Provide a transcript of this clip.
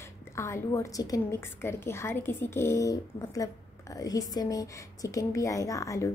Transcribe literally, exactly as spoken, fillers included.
आलू और chicken mix करके हर किसी के मतलब हिस्से में चिकन भी आएगा, आलू।